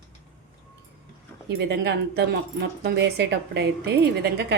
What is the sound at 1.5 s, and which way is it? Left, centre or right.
A woman's voice, right.